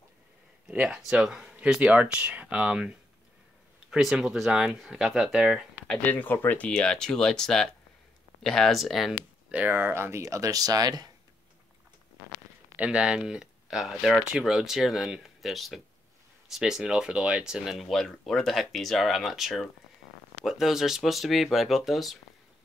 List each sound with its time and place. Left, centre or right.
0.7 s speech: centre
6.0 s speech: left; by 9.1 s centre
9.5 s speech: right
12.7 s speech: centre